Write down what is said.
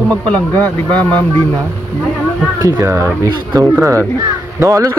Magpalangga, di ba, Ma'am Dina? Okay, grabe. Itong tran. Daw halos.